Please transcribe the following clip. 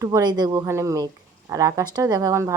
একটু পরেই দেখবো ওখানে মেঘ। আর আকাশটাও দেখো এখন।